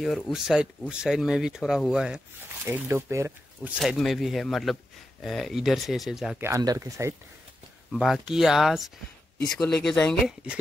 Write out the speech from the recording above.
और उस साइड में भी थोड़ा हुआ है, एक दो पेड़ उस साइड में भी है, मतलब इधर से ऐसे जाके अंदर के साइड। बाकी आज इसको लेके जाएंगे। इसके।